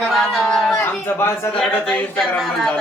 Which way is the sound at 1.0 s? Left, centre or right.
Left.